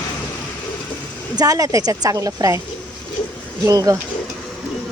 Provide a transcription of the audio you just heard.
झालं त्याच्यात चांगलं फ्राय. हिंग.